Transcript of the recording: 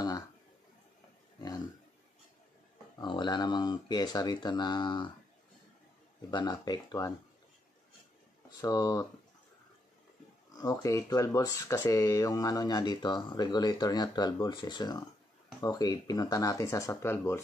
Yan. Oh, wala namang pyesa rito na iba na apektuhan. So, okay, 12 volts kasi yung ano niya dito, regulator niya 12 volts eh. So, okay, pinunta natin siya sa 12 volts.